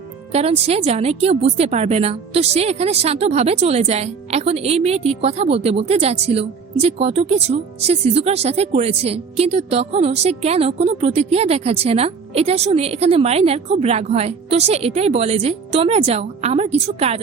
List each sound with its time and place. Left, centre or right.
0.3 s a woman's voice: right